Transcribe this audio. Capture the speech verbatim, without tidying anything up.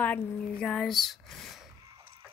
Lagging, you guys.